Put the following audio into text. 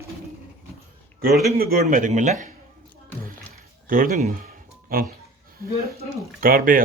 Gördün mü görmedin mi lan? Gördün mü? Al. Görüp durun. Garbey.